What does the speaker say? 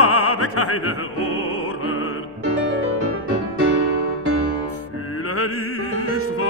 Habe keine Ohren, fühle nicht,